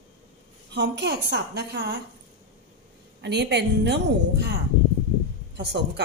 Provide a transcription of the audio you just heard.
หอมแขกสับนะคะ อันนี้เป็นเนื้อหมูค่ะ ผสมกับ